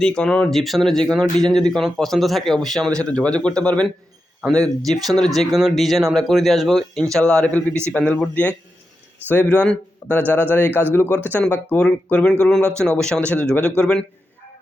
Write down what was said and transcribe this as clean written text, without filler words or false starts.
কোনো জিপসনের যে কোনো ডিজাইন যদি কোনো পছন্দ থাকে, অবশ্যই আমাদের সাথে যোগাযোগ করতে পারবেন। আমাদের জিপসনের যে কোনো ডিজাইন আমরা করে দিয়ে আসবো ইনশাল্লাহ RFL PVC panel board দিয়ে। সো এভরিওয়ান, আপনারা যারা যারা এই কাজগুলো করতে চান বা করবেন করবেন ভাবছেন, অবশ্যই আমাদের সাথে যোগাযোগ করবেন।